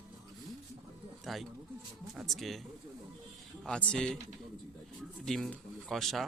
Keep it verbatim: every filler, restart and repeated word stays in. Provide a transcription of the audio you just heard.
তাই আজকে আছে ডিম কষা।